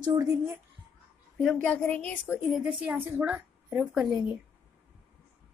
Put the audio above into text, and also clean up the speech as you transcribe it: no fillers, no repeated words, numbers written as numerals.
छोड़ देनी है। फिर हम क्या करेंगे, इसको इरेजर से यहाँ से थोड़ा रब कर लेंगे।